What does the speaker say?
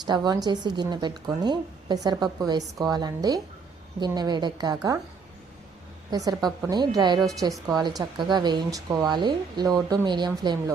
Stove on చేసి గిన్నె పెట్టుకొని పెసరపప్పు వేసుకోవాలండి. గిన్నె వేడెక్కాక పెసరపప్పుని డ్రై రోస్ట్ చేసుకోవాలి, చక్కగా వేయించుకోవాలి లో టు మీడియం ఫ్లేమ్లో.